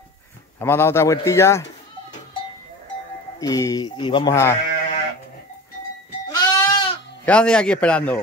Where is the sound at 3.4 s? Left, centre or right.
Centre.